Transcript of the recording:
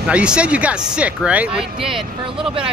Now you said you got sick, right? I did. For a little bit, I